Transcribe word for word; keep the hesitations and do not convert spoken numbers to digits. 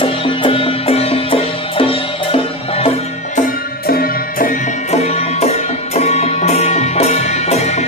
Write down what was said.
(no speech)